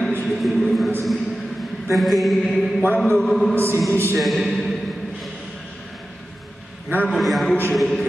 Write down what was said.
Ci mettiamo le frasi, perché quando si dice Napoli 'a voce del